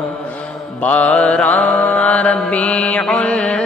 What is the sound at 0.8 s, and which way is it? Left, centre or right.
Mantra, left.